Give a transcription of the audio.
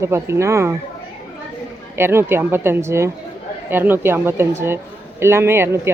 பார்த்திங்கன்னா 255, 255, எல்லாமே 200.